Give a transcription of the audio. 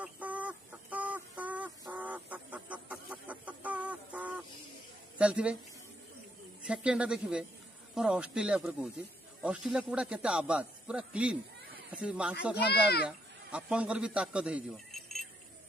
ଚାଲିଥିବେ। ସେକେଣ୍ଡଟା ଦେଖିବେ, ମୋର ଅଷ୍ଟ୍ରେଲିଆ ଉପରେ କହୁଛି। ଅଷ୍ଟ୍ରେଲିଆ କୁକୁଡ଼ା କେତେ ଆବାଜ, ପୁରା କ୍ଲିନ୍। ସେ ମାଂସ ଖାଆନ୍ତୁ ଆଜ୍ଞା, ଆପଣଙ୍କର ବି ତାକତ ହେଇଯିବ।